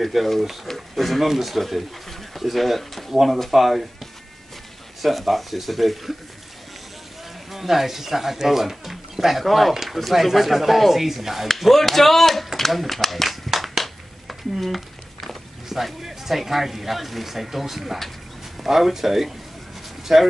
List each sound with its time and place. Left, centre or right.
0.0 s speech: centre
5.0 s speech: centre
7.5 s speech: centre
11.4 s speech: centre
13.5 s a sound: centre
15.7 s speech: centre